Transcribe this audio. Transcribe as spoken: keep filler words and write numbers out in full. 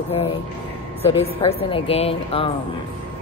Okay, so this person again, um,